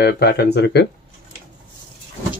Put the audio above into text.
Patterns இருக்குது.